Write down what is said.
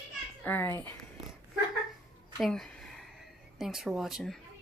Alright. Thanks for watching.